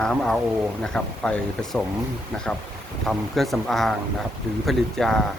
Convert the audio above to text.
ำ RO นะครับไปผสมนะครับทำเครื่องสำอางนะครับหรือผลิตยา